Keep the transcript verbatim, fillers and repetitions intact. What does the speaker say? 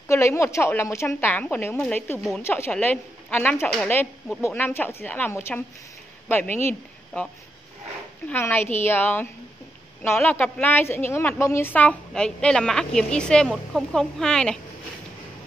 Cứ lấy một chậu là một trăm tám mươi, còn nếu mà lấy từ bốn chậu trở lên, à năm chậu trở lên, một bộ năm chậu thì sẽ là một trăm bảy mươi nghìn. Đó. Hàng này thì uh, nó là cặp lai giữa những cái mặt bông như sau. Đấy, đây là mã kiếm i xê một không không hai này.